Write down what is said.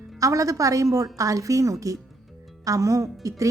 അവളത് പറയുമ്പോൾ ആൽഫിയെ നോക്കി. അമ്മു ഇത്രയും